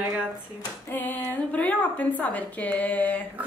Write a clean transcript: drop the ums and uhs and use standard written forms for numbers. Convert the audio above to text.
Ragazzi. Proviamo a pensare perché.